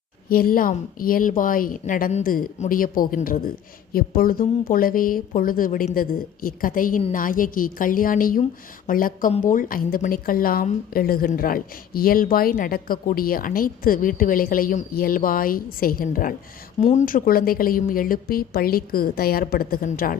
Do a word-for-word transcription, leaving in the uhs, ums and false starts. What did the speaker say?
எல்லாம் இயல்பாய் நடந்து முடியப் போகின்றது. எப்பொழுதும் போலவே பொழுது விடிந்தது. இக்கதையின் நாயகி கல்யாணியும் வழக்கம்போல் ஐந்து மணிக்கெல்லாம் எழுகின்றாள். இயல்பாய் நடக்கக்கூடிய அனைத்து வீட்டு வேலைகளையும் இயல்பாய் செய்கின்றாள். மூன்று குழந்தைகளையும் எழுப்பி பள்ளிக்கு தயார்படுத்துகின்றாள்.